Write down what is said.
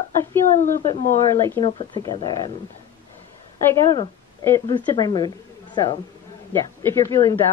I feel a little bit more like, you know, put together and like, I don't know, it boosted my mood. So yeah, if you're feeling down.